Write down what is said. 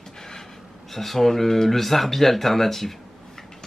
Ça sent le Zarbi alternative.